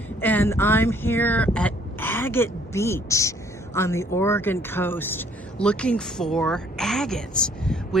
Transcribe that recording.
And I'm here at Agate Beach on the Oregon coast looking for agates.